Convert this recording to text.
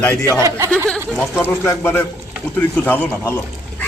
Diarrhoea হবে। মশলা টসলা একবারে অতিরিক্ত ঝালও না, ভালো।